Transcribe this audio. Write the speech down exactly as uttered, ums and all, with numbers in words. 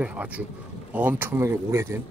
아주 엄청나게 오래된.